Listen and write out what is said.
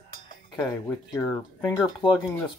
Okay, with your finger plugging this